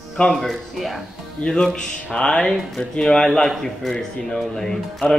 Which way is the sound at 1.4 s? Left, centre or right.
Centre.